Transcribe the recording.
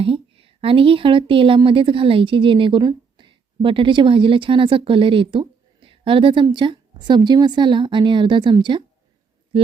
आहे आणि ही हळद तेलामध्येच घालायची, जेणेकरून बटाट्याच्या भाजीला छान असा कलर येतो. अर्धा चमचा सब्जी मसाला आणि अर्धा चमचा.